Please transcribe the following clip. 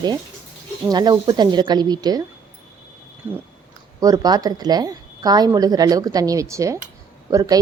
நல்லா உப்பு தண்ணியில் கழுவிட்டு ஒரு பாத்திரத்தில் காய் முழுகிற அளவுக்கு தண்ணி வச்சு ஒரு கை.